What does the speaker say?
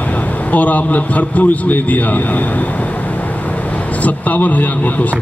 और आपने भरपूर स्नेह दिया 57,000 वोटों से।